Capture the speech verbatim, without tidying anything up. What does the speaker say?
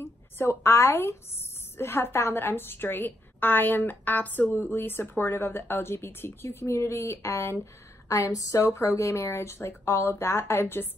So I have found that I'm straight. I am absolutely supportive of the L G B T Q community, and I am so pro-gay marriage, like all of that. I've just